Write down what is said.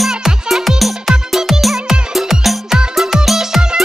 কাঁচা পিরিত পাকতে দিল না। গগতরে সোনা।